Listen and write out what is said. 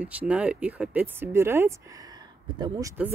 Начинаю их опять собирать, потому что